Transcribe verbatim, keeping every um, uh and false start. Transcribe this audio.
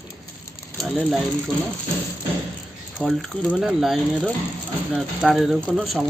তাহলে লাইন কোনো ফল্ট করবে না, লাইনেরও আপনার তারেরও কোনো সমস্যা।